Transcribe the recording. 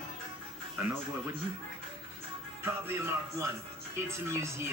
A Novoy, what is it? Probably a Mark 1. It's a museum.